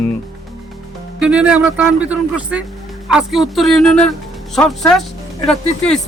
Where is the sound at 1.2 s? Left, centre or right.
Centre.